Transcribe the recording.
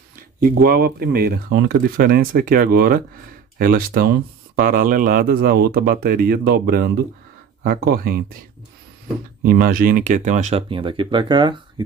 Igual à primeira. A única diferença é que agora elas estão paraleladas à outra bateria, dobrando a corrente. Imagine que tem uma chapinha daqui para cá e